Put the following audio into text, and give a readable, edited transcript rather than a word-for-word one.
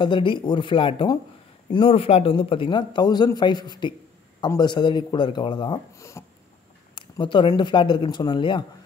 சதுரடி ஒரு ஃப்ளாட்டும், இன்னொரு ஃப்ளாட் வந்து பார்த்திங்கன்னா 1550, 50 சதுரடி கூட இருக்குது, அவ்வளோதான். மொத்தம் 2 ஃப்ளாட் இருக்குதுன்னு சொன்னேன் இல்லையா.